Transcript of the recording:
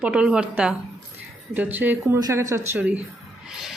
পটল ভর্তা, এটা হচ্ছে কুমড়ো শাকের চচ্চড়ি।